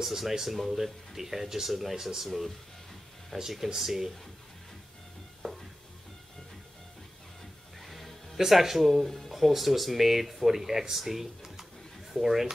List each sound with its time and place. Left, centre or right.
0.0 s speech: centre
2.2 s speech: centre
3.5 s speech: centre
5.4 s music: centre
7.8 s music: centre
8.5 s speech: centre